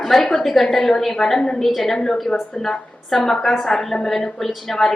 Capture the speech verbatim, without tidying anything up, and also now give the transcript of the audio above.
మరికొద్ది గంటల్లోనే వనం నుండి జనంలోకి వస్తున్న సమ్మక్క సారలమ్మలను కొలిచిన వారి.